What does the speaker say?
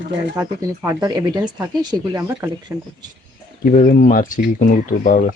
জায়গাতে কোনো further evidence থাকে, সেগুলো আমরা কালেকশন করছি। কিভাবে মারছে, কি কোনো তো পাওয়া গেছে?